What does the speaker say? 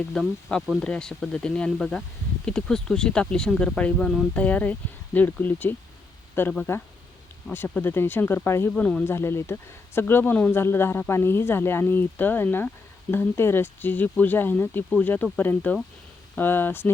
एकदम पापुंद्रे अशा पद्धतीने. आणि बघा किती खुसखुशीत आपली शंकरपाळी बनवून तयार आहे 1.5 किलोची. तर बघा अशा पद्धतीने शंकरपाळीही बनवून झालेले इथं सगळं बनवून झालं, धारा पाणीही झाले. आणि इथं आहे ना धनतेरसची जी पूजा आहे ना ती पूजा तोपर्यंत.